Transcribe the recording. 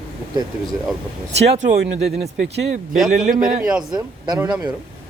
Mutlu etti bizi Avrupa Turnesi. Tiyatro oyunu dediniz peki. Belirli mi? Benim yazdığım, ben oynamıyorum.